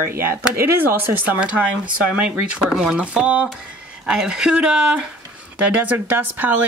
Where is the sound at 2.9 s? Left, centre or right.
Centre.